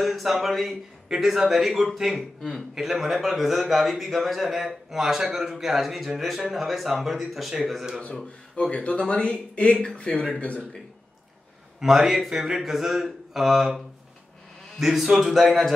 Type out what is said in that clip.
સાંભળવી, it is a very good thing. એટલે મને પણ ગઝલ ગાવી બી ગમે છે અને હું આશા કરું છું કે આજની જનરેશન હવે સાંભળતી થશે ગઝલો. સો ઓકે, તો તમારી એક ફેવરેટ ગઝલ કઈ? મારી એક ફેવરેટ ગઝલ દિવસો જુદાઈના.